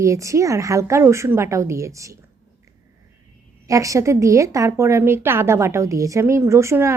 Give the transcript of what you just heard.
দিয়েছি আর হালকা রসুন বাটাও দিয়েছি একসাথে দিয়ে। তারপর আমি একটু আদা বাটাও দিয়েছি। আমি রসুন আর